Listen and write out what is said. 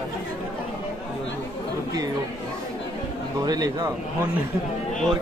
रुकी यो दोहरे लेगा फोन। और।